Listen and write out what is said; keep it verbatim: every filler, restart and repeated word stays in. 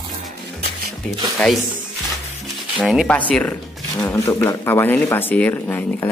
Seperti itu guys. Nah, ini pasir. Nah, untuk bawahnya ini pasir. Nah, ini kalian.